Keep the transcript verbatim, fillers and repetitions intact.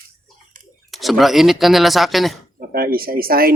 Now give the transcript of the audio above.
Sobrang init na nila sa akin eh. Baka isa-isahin.